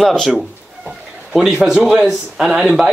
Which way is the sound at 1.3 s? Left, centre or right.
Centre.